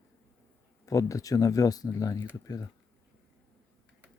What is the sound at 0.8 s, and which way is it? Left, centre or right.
Speech, left.